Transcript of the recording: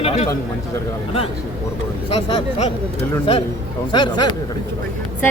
రాష్ట్రానికి మంచి జరగాలని చెప్పేసి కోరుకోవడం జరిగింది. ఎల్లుండి కౌంటింగ్ కాబట్టి అక్కడికి వెళ్ళాలి.